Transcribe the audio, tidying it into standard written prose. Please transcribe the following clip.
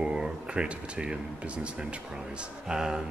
For creativity and business and enterprise. And